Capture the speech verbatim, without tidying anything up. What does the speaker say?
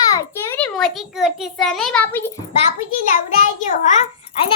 કેવડી મોટી કોઠી છે નહીં બાપુજી? બાપુજી લવડાઈ ગયો હા. અને.